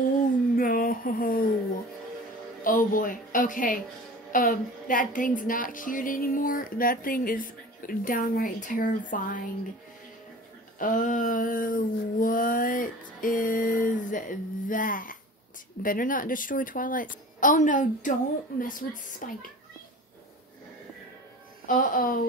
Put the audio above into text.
No. Oh boy. Okay. That thing's not cute anymore. That thing is downright terrifying. What is that? Better not destroy Twilight. Oh no, don't mess with Spike. Uh-oh.